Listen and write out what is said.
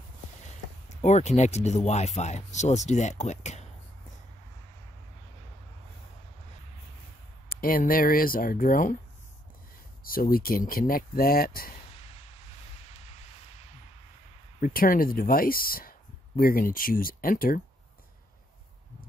Or connected to the Wi-Fi. So let's do that quick. And there is our drone. So we can connect that. Return to the device. We're going to choose enter.